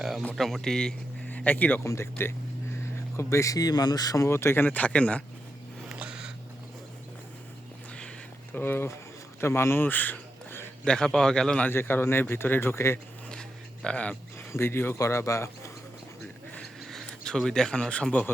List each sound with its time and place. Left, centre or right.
0.3 s speech: centre
1.3 s speech: left
1.8 s speech: left
4.2 s speech: left; by 5.2 s centre
6.0 s a sound: centre
8.5 s speech: left
10.8 s a man's voice: centre
11.7 s speech: left
13.8 s a man's voice: centre
14.3 s speech: left
14.9 s speech: left
16.8 s speech: centre